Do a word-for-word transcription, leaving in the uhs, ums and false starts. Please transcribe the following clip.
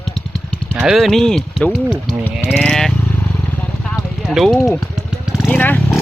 เออ นี่ดูแหม ดู นี่นะ